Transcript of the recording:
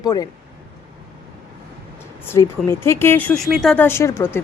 পড়েন। শ্রীভূমি থেকে সুস্মিতা দাসের প্রতিবেদন।